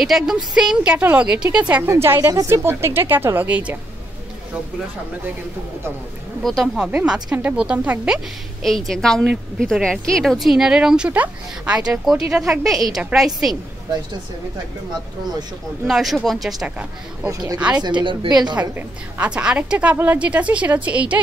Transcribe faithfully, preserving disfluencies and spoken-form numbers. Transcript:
এটা একদম সেম ক্যাটালগে, ঠিক আছে? এখন যাই দেখাচ্ছি প্রত্যেকটা ক্যাটালগ। এই যে সবগুলোর সামনে দিয়ে কিন্তু বোতাম হবে, বোতাম হবে, মাঝখানটা বোতাম থাকবে। এই যে গাউনের ভিতরে আর কি, এটা হচ্ছে ইনারের অংশটা, আর এটার কোটিটা থাকবে এইটা। প্রাইস সেম, প্রাইসটা সেমই থাকবে, মাত্র নয়শো পঞ্চাশ, নয়শো পঞ্চাশ টাকা। ওকে, আরেকটা বেল থাকবে। আচ্ছা, আরেকটা কাপড় যেটা আছে সেটা হচ্ছে এইটা।